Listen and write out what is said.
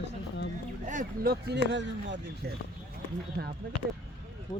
লোক চিনে ফেলবেন মদিন সাহেব। আপনাকে।